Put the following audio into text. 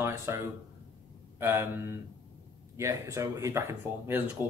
Night. So yeah, so he's back in form. He hasn't scored.